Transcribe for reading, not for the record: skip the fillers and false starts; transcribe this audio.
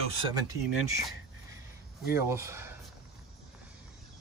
Those 17-inch wheels.